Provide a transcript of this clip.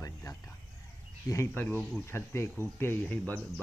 बन जाता। यहीं पर वो उछलते कूदते, यहीं।